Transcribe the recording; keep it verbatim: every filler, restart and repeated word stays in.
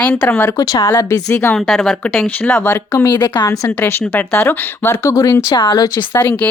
సాయంత్రం వరకు చాలా బిజీగా ఉంటారు వర్క్ టెన్షన్లో. ఆ వర్క్ మీదే కాన్సన్ట్రేషన్ పెడతారు, వర్క్ గురించి ఆలోచిస్తారు. ఇంకే.